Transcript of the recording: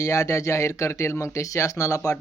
याद्या जाहीर करतील, मग ते शासनाला.